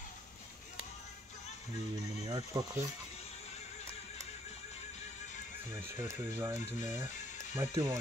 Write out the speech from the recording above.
The mini art booklet. Some nice character designs in there. Might do one.